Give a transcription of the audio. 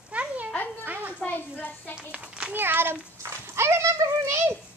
Come here. I'm going inside for a second. Come here, Adam. I remember her name.